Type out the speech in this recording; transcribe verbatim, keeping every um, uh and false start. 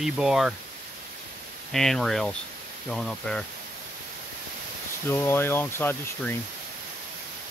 Rebar handrails going up there. Still right alongside the stream.